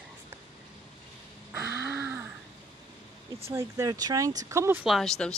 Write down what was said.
It's like they're trying to camouflage themselves.